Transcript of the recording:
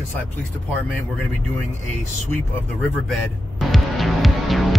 Oceanside Police Department. We're going to be doing a sweep of the riverbed.